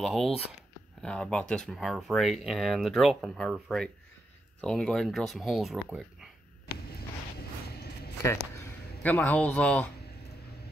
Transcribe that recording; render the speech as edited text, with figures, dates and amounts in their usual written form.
The holes. I bought this from Harbor Freight and the drill from Harbor Freight. So let me go ahead and drill some holes real quick. Okay, got my holes all